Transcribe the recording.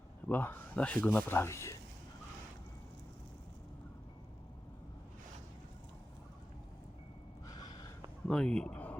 Chyba da się go naprawić. No i